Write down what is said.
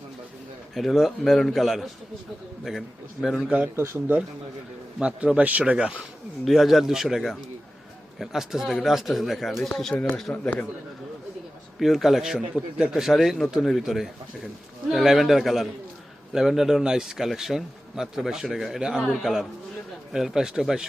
এটা হলো maroon colour, দেখেন মেরুন কালারটা সুন্দর, মাত্র 2200 টাকা, 2200 টাকা। আস্তে আস্তে দেখেন, আস্তে আস্তে দেখেন, স্ক্রিনশট দেখেন, পিওর কালেকশন, প্রত্যেকটা শাড়ি নতুনের ভিতরে। দেখেন ল্যাভেন্ডার কালার, ল্যাভেন্ডারটাও নাইস কালেকশন, মাত্র 2200 টাকা। এটা আঙ্গুর কালার, এটার প্রাইসটা 2200।